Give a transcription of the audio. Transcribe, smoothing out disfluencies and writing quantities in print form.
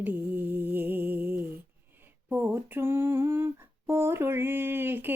போற்றும் பொருள்.